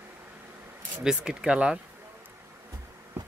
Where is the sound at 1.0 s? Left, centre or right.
Centre.